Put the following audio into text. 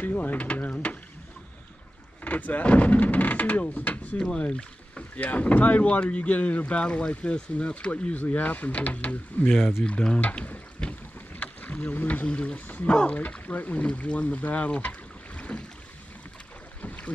Sea lions around. What's that? Seals, sea lions. Yeah. Tidewater, you get in a battle like this, and that's what usually happens is you. Yeah, if you're done. You lose them to a seal right when you've won the battle.